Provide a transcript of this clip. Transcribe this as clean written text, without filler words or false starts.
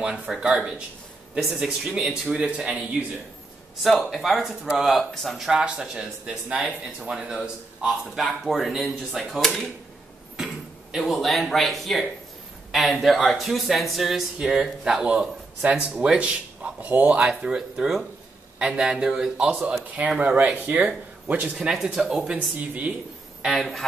One for garbage. This is extremely intuitive to any user. So if I were to throw out some trash, such as this knife, into one of those off the backboard and in, just like Kobe, it will land right here. And there are two sensors here that will sense which hole I threw it through. And then there is also a camera right here, which is connected to OpenCV and has